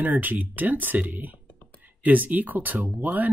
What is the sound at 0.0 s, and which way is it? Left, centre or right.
Speech, right.